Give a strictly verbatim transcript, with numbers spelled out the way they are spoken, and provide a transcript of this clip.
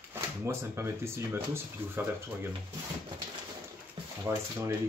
Et moi, ça me permet de tester du matos et puis de vous faire des retours également. On va rester dans les